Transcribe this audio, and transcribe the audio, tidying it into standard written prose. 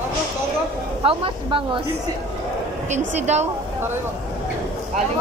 How much bangos? 15 daw.